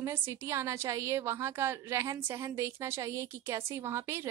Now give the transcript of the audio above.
तुम्हें सिटी आना चाहिए, वहाँ का रहन सहन देखना चाहिए कि कैसे वहाँ पे।